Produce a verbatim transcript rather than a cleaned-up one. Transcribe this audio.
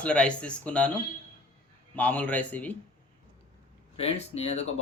Rice తీసుకున్నాను, మామూలు rice ఇవి. ఫ్రెండ్స్, నేను ఒక.